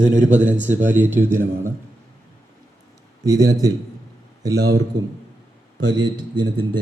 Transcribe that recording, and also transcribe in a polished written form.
ജനുവരി 15 palliative ദിനമാണ്. ഈ ദിനത്തിൽ എല്ലാവർക്കും പാലിയേറ്റീവ് ദിനത്തിന്റെ.